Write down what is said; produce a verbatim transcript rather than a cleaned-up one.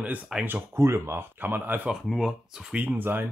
Ist eigentlich auch cool gemacht. Kann man einfach nur zufrieden sein.